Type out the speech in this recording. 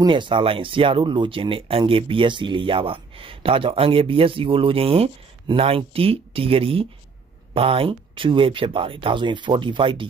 နဲ့စားလိုက်ရင်ဆရာတို့လိုချင်တဲ့ angle BSC လေးရပါမယ်။ဒါကြောင့် angle BSC ကိုလိုချင်ရင်90 degree by 2ပဲဖြစ်ပါတယ်။ဒါဆိုရင်45 degree။